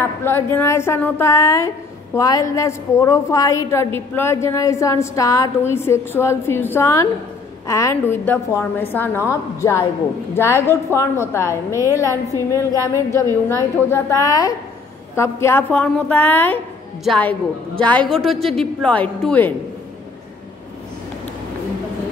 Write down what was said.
Haploid generation होता है, while the sporophyte or diploid generation start with sexual fusion and with the formation of zygote. Zygote form होता है, male and female gamete जब unite हो जाता है तब क्या फॉर्म होता है? जाइगोट। जाइगोट হচ্ছে diploid 2n।